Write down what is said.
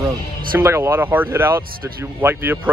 Road. Seemed like a lot of hard hit outs. Did you like the approach?